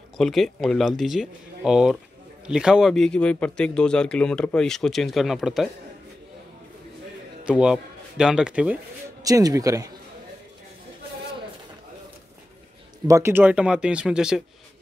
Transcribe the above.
खोल के ऑयल डाल दीजिए। और लिखा हुआ भी है कि भाई प्रत्येक 2000 किलोमीटर पर इसको चेंज करना पड़ता है, तो वो आप ध्यान रखते हुए चेंज भी करें। बाकी जो आइटम आते हैं इसमें, जैसे